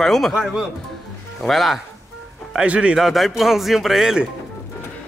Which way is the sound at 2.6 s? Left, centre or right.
Centre.